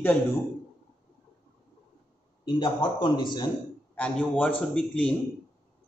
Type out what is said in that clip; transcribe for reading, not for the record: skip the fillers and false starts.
The loop in the hot condition and your wire should be clean.